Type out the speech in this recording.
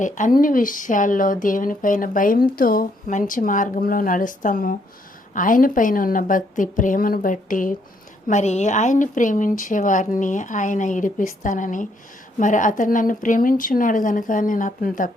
అన్ని విషయాల్లో దేవుని పైన భయంతో మంచి మార్గంలో నడుస్తాము. ఆయన పైన ఉన్న భక్తి ప్రేమను బట్టి మరి ఆయన్ని ప్రేమించే వారిని ఆయన ఇడిపిస్తానని, మరి అతను నన్ను ప్రేమించున్నాడు కనుక నేను అతను.